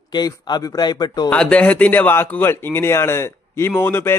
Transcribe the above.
കൈഫ് അഭിപ്രായപ്പെട്ടു. അദ്ദേഹത്തിന്റെ വാക്കുകൾ ഇങ്ങനെയാണ്: ഈ 3 പേർ.